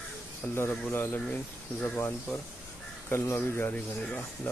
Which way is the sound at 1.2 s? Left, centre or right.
Left.